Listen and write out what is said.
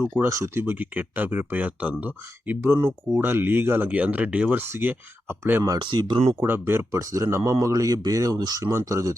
ಕೂಡ ಶ್ರುತಿ ಬಗ್ಗೆ ಕೆಟ್ಟ ಅಭಿಪ್ರಾಯ ತಂದು ಇಬ್ಬರನ್ನು ಕೂಡ ಲೀಗಲ್ ಆಗಿ, ಅಂದರೆ ಡೈವರ್ಸ್ಗೆ ಅಪ್ಲೈ ಮಾಡಿಸಿ ಇಬ್ಬರನ್ನು ಕೂಡ ಬೇರ್ಪಡಿಸಿದ್ರೆ ನಮ್ಮ ಮಗಳಿಗೆ ಬೇರೆ ಒಂದು ಶ್ರೀಮಂತರ ಜೊತೆ.